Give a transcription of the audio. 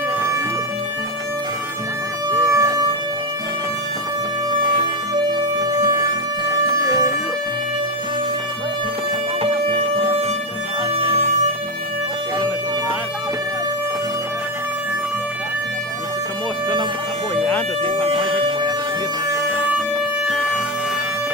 Chegando nessa imagem, você tá mostrando a boiada dele pra nós, olha que boiada bonita.